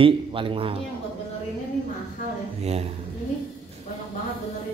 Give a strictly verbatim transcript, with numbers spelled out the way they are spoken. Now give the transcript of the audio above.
Paling mahal. Ini yang buat benerinnya nih mahal ya. Iya. Ini banyak banget benerin.